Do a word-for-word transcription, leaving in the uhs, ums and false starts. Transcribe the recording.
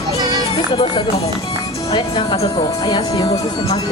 どうしたどうしたどうした。あれ、なんかちょっと怪しい動きしてます。